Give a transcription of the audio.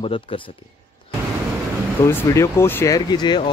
मदद कर सके। तो इस वीडियो को शेयर कीजिए।